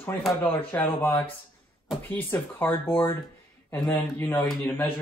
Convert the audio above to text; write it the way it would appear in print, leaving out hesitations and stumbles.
$25 shadow box, a piece of cardboard, and then you know you need a measuring